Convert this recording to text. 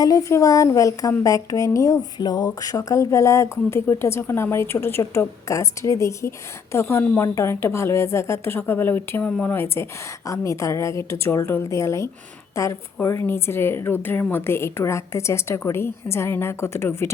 Hello everyone, welcome back to a new vlog. সকালবেলা ঘুম থেকে উঠে যখন আমার এই ছোটো ছোট্ট গাছটি দেখি তখন মনটা অনেকটা ভালো হয়ে যায়। তো সকালবেলা উঠে আমার মনে হয়েছে আমি তার আগে একটু জল টল দিয়ালাই, তারপর নিজের রৌদ্রের মধ্যে একটু রাখতে চেষ্টা করি। জানি না কতটুকু।